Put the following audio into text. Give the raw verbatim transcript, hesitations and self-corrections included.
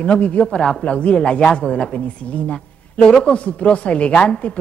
No vivió para aplaudir el hallazgo de la penicilina, logró con su prosa elegante.